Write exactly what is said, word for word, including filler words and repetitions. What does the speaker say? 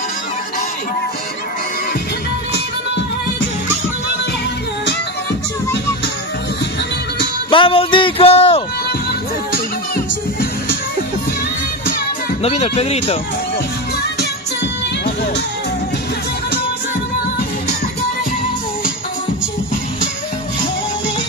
¡Vamos, Nico! No vino el Pedrito.